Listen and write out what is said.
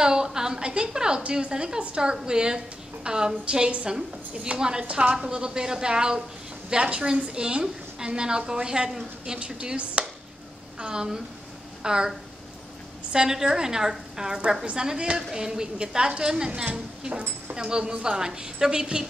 So I think what I'll do is I think I'll start with Jason, if you want to talk a little bit about Veterans Inc., and then I'll go ahead and introduce our senator and our representative, and we can get that done, and then, you know, then we'll move on. There'll be people.